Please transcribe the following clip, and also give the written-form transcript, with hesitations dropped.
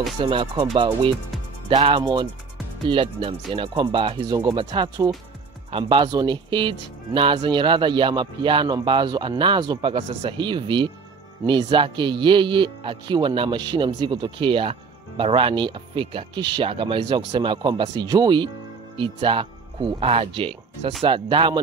Kusema ya kwamba with Diamond Platnumz, yani kwamba hizo ngoma tatu ambazo ni hit na zenye radha ya mapiano ambazo anazo mpaka sasa hivi ni zake yeye akiwa na mashine ya mziki kutokea barani Afrika. Kisha akamalizia kusema ya kwamba sijui itakuaje. Sasa Diamond.